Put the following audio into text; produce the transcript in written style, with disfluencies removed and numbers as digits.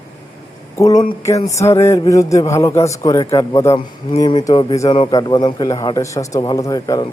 Colon ক্যান্সারের বিরুদ্ধে ভালো কাজ করে কাঠবাদাম। নিয়মিত ভেজানো কাঠবাদাম খেলে হার্টের স্বাস্থ্য ভালো থাকে, কারণ।